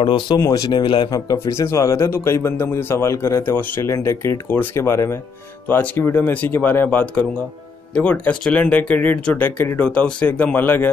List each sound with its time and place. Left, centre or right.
0.0 s speech: left
0.5 s speech: left
1.1 s speech: left